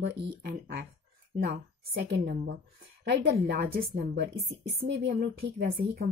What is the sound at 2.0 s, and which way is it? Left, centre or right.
A woman's voice, right.